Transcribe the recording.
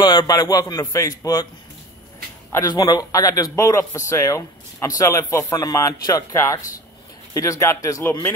Hello everybody, welcome to Facebook. I got this boat up for sale. I'm selling it for a friend of mine, Chuck Cox. He just got this little mini.